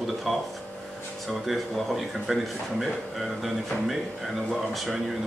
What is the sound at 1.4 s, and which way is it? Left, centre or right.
Speech, centre.